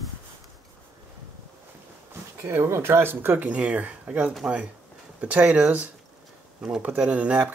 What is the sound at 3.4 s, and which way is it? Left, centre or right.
Speech, right.